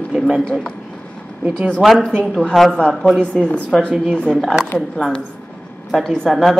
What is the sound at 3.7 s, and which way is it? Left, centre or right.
Speech, centre.